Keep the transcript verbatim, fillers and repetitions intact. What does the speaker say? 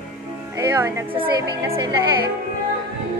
Ayun, nagsiswimming na sila eh.